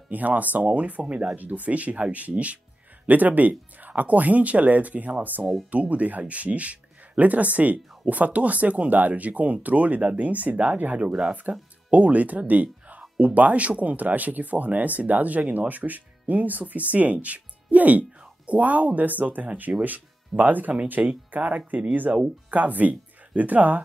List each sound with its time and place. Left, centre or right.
0.1 s speech: right
5.7 s speech: right
22.1 s speech: right
22.5 s speech: right